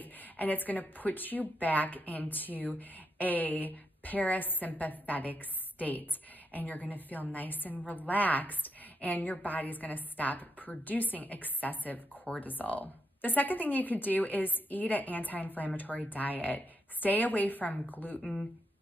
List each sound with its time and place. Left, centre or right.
0.0 s a woman's voice: left
18.2 s speech: centre